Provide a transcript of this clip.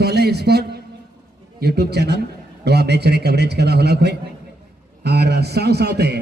Sport YouTube channel नोआ match रे coverage कदा होला खोय और साव सावते।